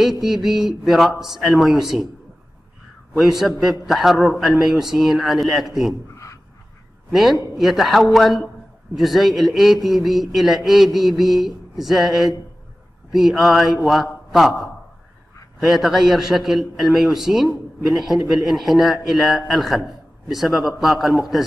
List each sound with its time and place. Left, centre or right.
0.0 s speech: centre
3.2 s speech: centre
6.1 s a sound: left
7.1 s a man's voice: centre